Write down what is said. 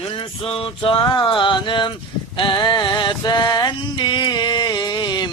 Sultanım efendim.